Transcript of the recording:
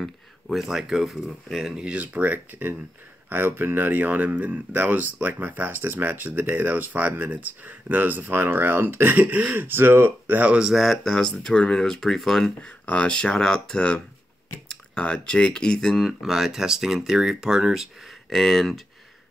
With like Gofu, and he just bricked, and I opened Nutty on him, and that was like my fastest match of the day. That was 5 minutes, and that was the final round. So that was that. That was the tournament. It was pretty fun. Shout out to Jake, Ethan, my testing and theory partners, and